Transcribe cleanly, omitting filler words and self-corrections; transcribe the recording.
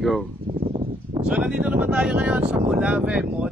Go. So nandito naman tayo ngayon sa Molave.